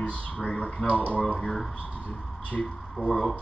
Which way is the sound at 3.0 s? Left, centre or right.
Left.